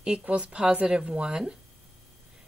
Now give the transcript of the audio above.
equals positive 1.